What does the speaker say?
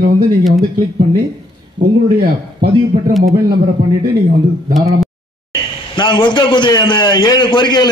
வந்து நீங்கள் வந்து கிளிக் பண்ணி உங்களுடைய பதிவு பெற்ற மொபைல் நம்பரை பண்ணிட்டு நீங்கள் வந்து தாராளமாக நான் கொடுக்கக்கூடிய அந்த 7 கோரிக்கைகள்.